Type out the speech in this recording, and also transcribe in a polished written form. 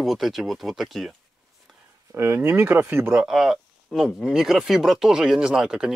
Вот эти вот такие. Не микрофибра, а, ну, микрофибра тоже, я не знаю, как они